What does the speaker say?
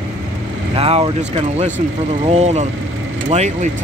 Now we're just going to listen for the roll to lightly